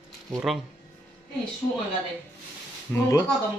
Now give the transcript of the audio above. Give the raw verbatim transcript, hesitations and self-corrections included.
Urung. Isuk mangkate. Mbok. Teko to.